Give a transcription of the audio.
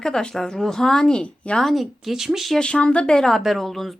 Arkadaşlar ruhani, yani geçmiş yaşamda beraber olduğunuz.